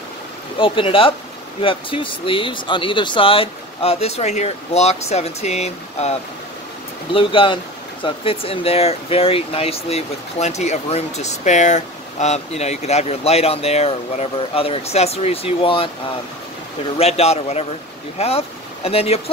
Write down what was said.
You open it up, you have two sleeves on either side. This right here, Glock 17, Bluegun, so it fits in there very nicely with plenty of room to spare. You know, you could have your light on there or whatever other accessories you want, your red dot or whatever you have. And then you have